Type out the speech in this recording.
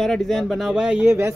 प्यारा डिजाइन बना हुआ है। ये।